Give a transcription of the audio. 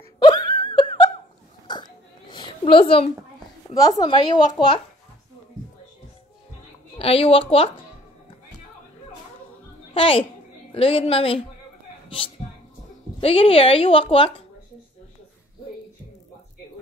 Blossom. Blossom, are you wak wak? Are you wak wak? Hey, look at mommy. Shh. Look at here. Are you wak wak?